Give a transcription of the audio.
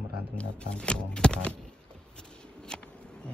684.